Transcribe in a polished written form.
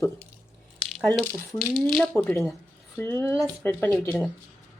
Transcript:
கல் உப்பு ஃபுல்லாக போட்டுடுங்க. ஃபுல்லாக ஸ்ப்ரெட் பண்ணி விட்டுடுங்க.